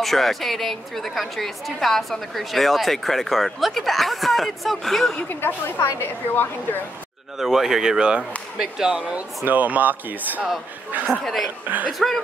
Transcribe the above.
Rotating through the countries too fast on the cruise ship. They all take credit card. Look at the outside, it's so cute. You can definitely find it if you're walking through. Another what here, Gabriella? McDonald's. No, Maki's. Oh, just kidding. It's right over.